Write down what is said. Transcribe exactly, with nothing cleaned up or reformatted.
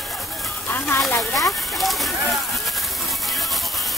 Ajá, la grasa.